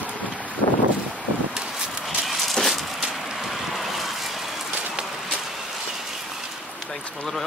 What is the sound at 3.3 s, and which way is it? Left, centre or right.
Vehicle, centre.